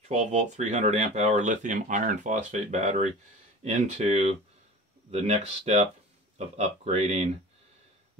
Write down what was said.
12 volt 300 amp hour lithium iron phosphate battery into the next step of upgrading.